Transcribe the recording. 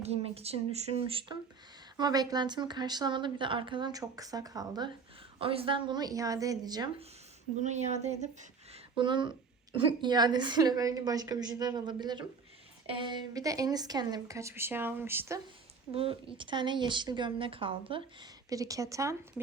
Giymek için düşünmüştüm. Ama beklentimi karşılamadı. Bir de arkadan çok kısa kaldı. O yüzden bunu iade edeceğim. Bunu iade edip bunun iadesiyle belki başka bir şeyler alabilirim. Bir de Enis kendine birkaç bir şey almıştı. Bu iki tane yeşil gömlek aldı. Biri keten,